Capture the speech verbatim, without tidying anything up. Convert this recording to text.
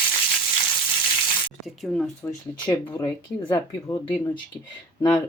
Ось такі у нас вийшли чебуреки за півгодиночки на.